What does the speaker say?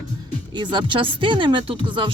І запчастини ми тут завжди.